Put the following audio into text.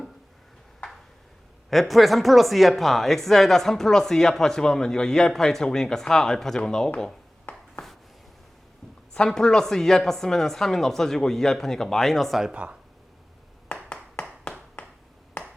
F의 3 플러스 2알파, x자에다 3 플러스 2알파 집어넣으면 이거 2알파의 제곱이니까 4알파 제곱 나오고 3 플러스 2알파 쓰면은 3은 없어지고 2알파니까 마이너스 알파.